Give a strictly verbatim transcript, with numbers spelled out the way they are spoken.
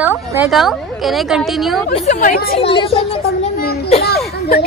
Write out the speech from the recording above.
मैं गाऊं? Can I continue?